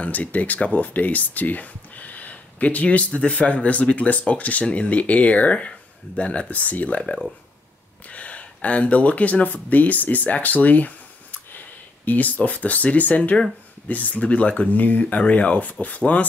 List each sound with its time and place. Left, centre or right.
0.0 s speech: left
8.1 s speech: left
12.0 s speech: left